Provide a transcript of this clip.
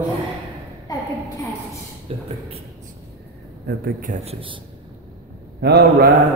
Epic catch. Epic catch. Epic catches. All right.